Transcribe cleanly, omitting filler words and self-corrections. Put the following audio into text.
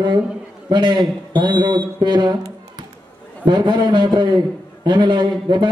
भने भाइन्द्र 13 भर्खरै मात्रै हामीलाई नेपाल।